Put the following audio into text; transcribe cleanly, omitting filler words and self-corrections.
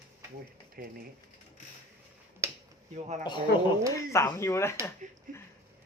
อุ้ยเพลงนี้ ฮิวพลัง โอ้โหสามฮิวแล้ว